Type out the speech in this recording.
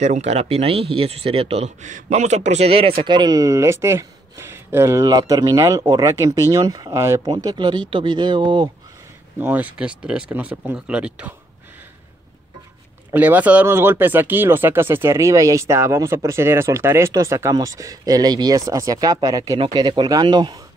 Un carapín ahí y eso sería todo. Vamos a proceder a sacar la terminal o rack and pinion. Ay, ponte clarito, video. No, es que estrés que no se ponga clarito. Le vas a dar unos golpes aquí, lo sacas hacia arriba y ahí está. Vamos a proceder a soltar esto. Sacamos el ABS hacia acá para que no quede colgando.